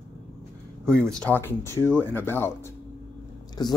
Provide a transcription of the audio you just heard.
Who he was talking to and about. Because